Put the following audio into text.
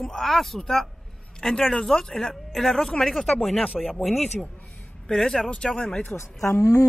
Ah, está. Entre los dos, el arroz con marisco está buenazo ya, buenísimo. Pero ese arroz chaufa de mariscos está muy